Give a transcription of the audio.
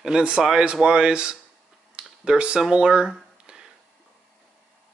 And then size-wise, they're similar.